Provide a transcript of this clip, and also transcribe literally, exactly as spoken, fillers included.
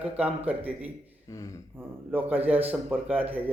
काम करते ती. हम्म. हं, लोकांच्या संपर्कात ह्याच्या.